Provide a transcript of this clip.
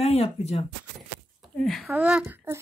Ben yapacağım. Hala.